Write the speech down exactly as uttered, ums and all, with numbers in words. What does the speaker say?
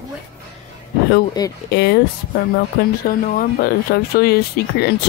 who it is, but I'm not going to tell no one, but it's actually a secret.